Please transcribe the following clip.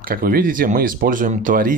Как вы видите, мы используем творительный.